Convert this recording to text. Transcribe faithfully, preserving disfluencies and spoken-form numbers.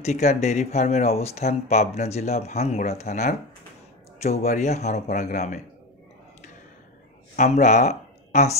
মৃত্তিকা ডেইরি ফার্মের অবস্থান পাবনা জেলা ভাঙ্গুড়া থানার চৌবাড়িয়া হাড়োপাড়া গ্রামে। আমরা আজ।